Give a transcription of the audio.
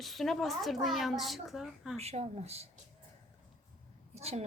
Üstüne bastırdın yanlışlıkla. Ha. Bir şey olmaz. İçimiz.